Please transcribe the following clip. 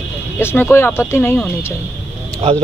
इसमें कोई आपत्ति नहीं होनी चाहिए। आज।